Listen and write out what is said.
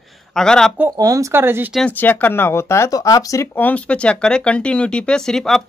अगर आपको ओम्स का रेजिस्टेंस चेक करना होता है तो आप सिर्फ ओम्स पे चेक करें, कंटिन्यूटी पे सिर्फ आप।